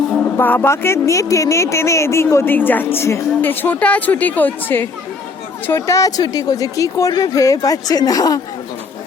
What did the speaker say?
বাবাকে নিয়ে টেনে টেনে এদিক ওদিক যাচ্ছে, ছোটাছুটি করছে, ছোটাছুটি করছে, কি করবে ভেবে পাচ্ছে না।